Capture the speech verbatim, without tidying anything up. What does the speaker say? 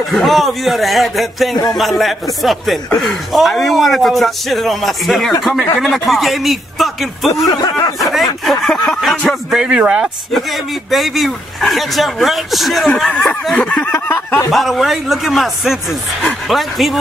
Oh, if you had had that thing on my lap or something. Oh, I didn't want it to I would've shit it on myself. Here, come here, get in the car. You gave me fucking food around the snake. Just baby rats. You gave me baby ketchup rat shit around the snake. By the way, look at my senses. Black people.